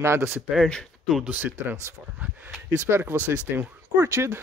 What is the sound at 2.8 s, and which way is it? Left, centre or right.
Speech, right.